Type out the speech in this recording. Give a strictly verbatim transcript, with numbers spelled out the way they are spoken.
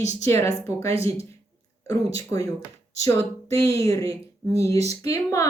І ще раз покажіть ручкою. Чотири ніжки має.